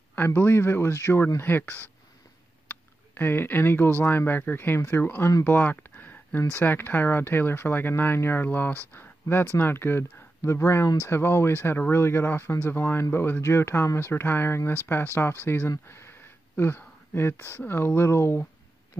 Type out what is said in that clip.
I believe it was Jordan Hicks, an Eagles linebacker, came through unblocked and sacked Tyrod Taylor for like a 9-yard loss. That's not good. The Browns have always had a really good offensive line, but with Joe Thomas retiring this past offseason, it's a little